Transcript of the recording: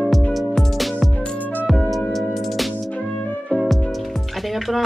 I think I put on